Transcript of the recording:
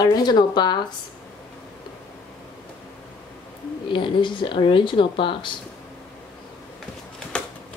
Original box. Yeah, this is the original box.